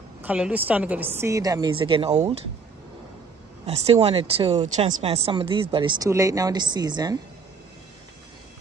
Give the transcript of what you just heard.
Callaloo starting to go to seed. That means they're getting old. I still wanted to transplant some of these, but it's too late now in the season.